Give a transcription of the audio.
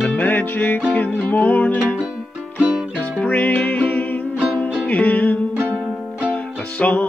The magic in the morning is bringing a song.